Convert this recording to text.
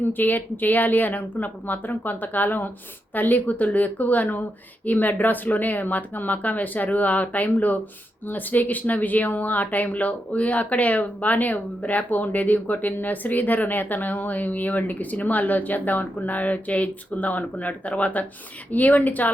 చేయాలి అని అనుకున్నప్పుడు మాత్రం కొంతకాలం తల్లి కూతుళ్ళు ఎక్కువగాను ఈ మెడ్రాస్లోనే మకాం వేశారు. ఆ టైంలో శ్రీకృష్ణ విజయం ఆ టైంలో అక్కడే బాగానే ర్యాపో ఉండేది. ఇంకోటి శ్రీధర్ అనే అతను ఈవిడ్నికి సినిమాల్లో చేద్దాం అనుకున్నాడు, చేయించుకుందాం అనుకున్నాడు. తర్వాత ఈవిడ్ని చాలా.